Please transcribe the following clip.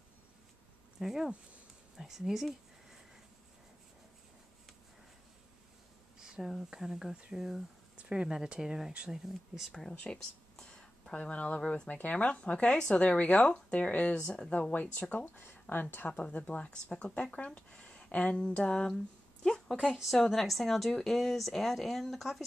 There you go. Nice and easy. So kind of go through. It's very meditative actually to make these spiral shapes. Probably went all over with my camera. Okay, so there we go. There is the white circle on top of the black speckled background. And yeah, okay, so the next thing I'll do is add in the coffee.